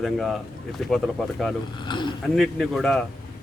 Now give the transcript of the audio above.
విధంగా ఎత్తిపోతల పథకాలు అన్నింటినీ కూడా.